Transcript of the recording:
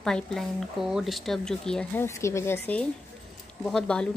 Pipeline को disturb जो किया है उसकी वजह से बहुत बालू।